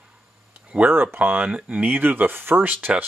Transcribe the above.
Whereupon neither the first